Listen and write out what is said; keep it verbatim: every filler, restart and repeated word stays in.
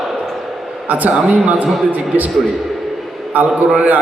আচ্ছা, আমি মাঝে মধ্যে জিজ্ঞেস করি, আল কোরআনের।